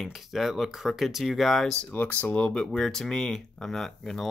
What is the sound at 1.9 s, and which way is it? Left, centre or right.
Speech, left.